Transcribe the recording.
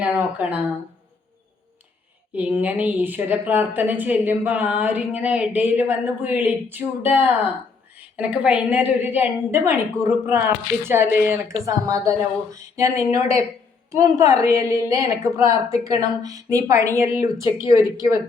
നോക്കണ. ഇങ്ങനെ ഈശ്വര പ്രാർത്ഥന ചെല്ലുമ്പോൾ ആരും ഇങ്ങനെ ഇടയിൽ വന്ന് വിളിച്ചൂടാ. എനിക്ക് വൈകുന്നേരം ഒരു 2 മണിക്കൂർ പ്രാർത്ഥിച്ചാലേ എനിക്ക് സമാധാനാവൂ. ഞാൻ നിന്നോട് എപ്പം പറയലില്ലേ എനിക്ക് പ്രാർത്ഥിക്കണം, നീ പണിയെല്ലാം ഉച്ചയ്ക്ക് ഒരുക്കി.